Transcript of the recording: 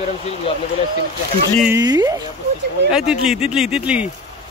Silk जो आपने बोला सिल्क। तितली, ए तितली तितली तितली।